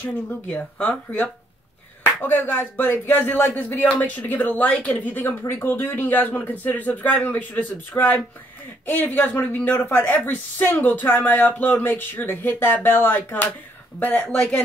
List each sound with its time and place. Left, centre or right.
0.0 s speech: centre
2.2 s speech: left
5.2 s speech: left; by 14.6 s centre